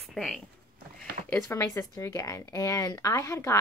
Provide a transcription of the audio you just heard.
Thing is for my sister again, and I had got